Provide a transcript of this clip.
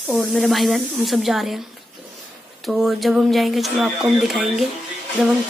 और मेरे भाई बहन, हम सब जा रहे हैं। तो जब हम जाएंगे चलो आपको हम दिखाएंगे। जब हम।